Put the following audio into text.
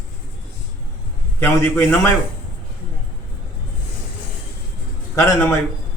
ક્યાં સુધી કોઈ નમાયું? ક્યારે નમાયું?